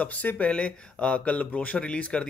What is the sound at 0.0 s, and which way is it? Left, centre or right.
Speech, left.